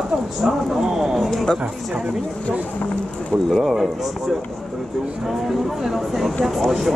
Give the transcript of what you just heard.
Hop. Oh là là.